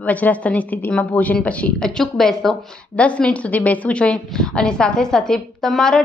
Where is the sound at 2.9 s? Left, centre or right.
Left.